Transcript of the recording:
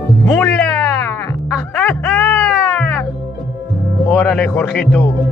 ¡Mula! Órale, Jorgito.